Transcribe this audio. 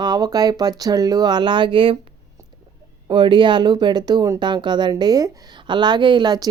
ఆవకాయ పచ్చళ్ళు, అలాగే వడియాలు పెడుతూ ఉంటాం కదండి. అలాగే ఇలా.